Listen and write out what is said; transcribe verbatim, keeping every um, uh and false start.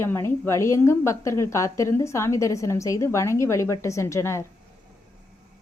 அம்மனை வழியெங்கும் பக்தர்கள் காத்திருந்து சாமி தரிசனம் செய்து வணங்கி வழிபட்டு சென்றனர்.